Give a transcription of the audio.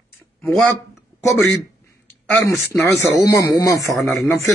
Muxu xa kɔbiri armes naxan sara, wo man muxu man faxa na ra, nan fe.